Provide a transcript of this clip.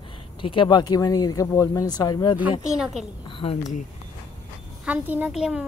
ठीक है। बाकी मैंने ये देखा बॉल मैंने साइड में रख दिया। हम तीनों के लिए। हाँ जी, हम तीनों के लिए।